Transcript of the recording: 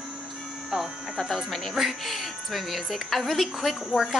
Oh, I thought that was my neighbor. It's my music. A really quick workout.